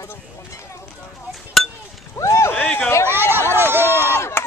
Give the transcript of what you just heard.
There you go.